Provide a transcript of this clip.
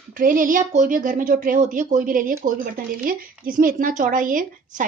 Tray ले लिया, आप कोई भी घर में जो ट्रे होती है कोई भी ले लिए, कोई भी बर्तन ले लिए जिसमें इतना चौड़ा ये साइड।